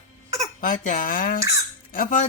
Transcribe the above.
พ่อจ๋า พ่อ